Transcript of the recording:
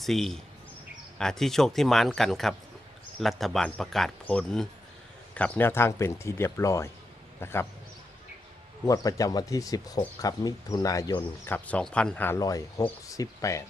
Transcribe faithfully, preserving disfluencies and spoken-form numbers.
ซี อ่าที่โชคที่มานกันครับ รัฐบาลประกาศผล ครับแนวทางเป็นที่เรียบร้อยนะครับ งวดประจำวันที่ สิบหก ครับมิถุนายนครับ สองพันห้าร้อยหกสิบแปด